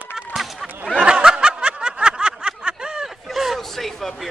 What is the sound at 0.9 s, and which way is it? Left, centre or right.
Snicker, right.